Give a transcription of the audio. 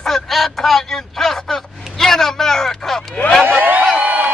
Anti-injustice in America. And the